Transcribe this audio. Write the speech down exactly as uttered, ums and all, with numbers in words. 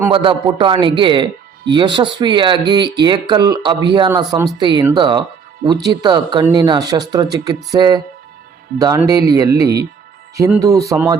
ಕುಟುಂಬದ ಪುಟಾಣಿಗೆ ಯಶಸ್ವಿಯಾಗಿ ಏಕಲ್ ಅಭಿಯಾನ ಸಂಸ್ಥೆಯಿಂದ ಉಚಿತ ಕಣ್ಣಿನ ಶಸ್ತ್ರಚಿಕಿತ್ಸೆ. ದಾಂಡೇಲಿಯಲ್ಲಿ ಹಿಂದೂ ಸಮಾಜ.